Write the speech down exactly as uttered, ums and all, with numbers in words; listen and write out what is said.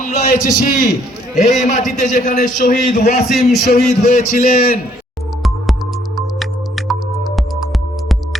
আমরা এসেছি এই মাটিতে যেখানে শহীদ ওয়াসিম শহীদ হয়েছিলেন।